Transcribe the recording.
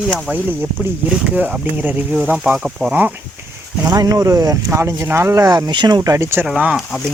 என் வயல் எப்படி இருக்குது அப்படிங்கிற ரிவ்யூ தான் பார்க்க போகிறோம். என்னென்னா இன்னொரு 4-5 நாளில் மிஷினை விட்டு அடிச்சிடலாம்.